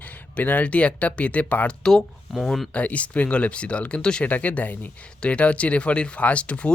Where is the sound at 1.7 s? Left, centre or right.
Centre.